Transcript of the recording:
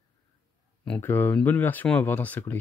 Donc une bonne version à avoir dans sa collection.